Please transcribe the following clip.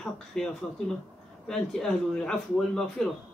حقك يا فاطمة، فأنت أهل للعفو والمغفرة.